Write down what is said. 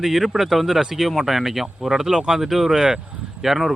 இருப்பிடத்தை வந்து ரசிக்கவே மாட்டோம் என்றைக்கும். ஒரு இடத்துல உட்காந்துட்டு ஒரு 200.